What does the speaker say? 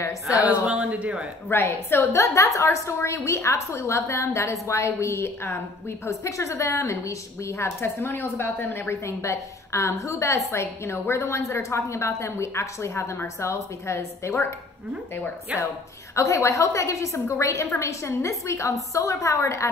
So I was willing to do it. Right. So that's our story. We absolutely love them. That is why we post pictures of them and we have testimonials about them and everything. But who best, like, you know, we're the ones that are talking about them. We actually have them ourselves because they work. Mm-hmm. They work. Yep. So, okay. Well, I hope that gives you some great information this week on solar powered.